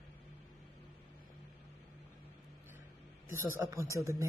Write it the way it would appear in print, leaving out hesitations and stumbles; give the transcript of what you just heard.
This was up until the